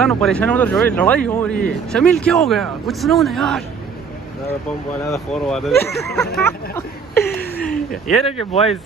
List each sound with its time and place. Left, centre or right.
0.0 s speech: centre
5.0 s speech: centre
7.7 s speech: left